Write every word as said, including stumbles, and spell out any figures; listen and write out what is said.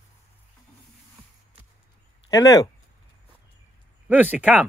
Hello. Lucy, come.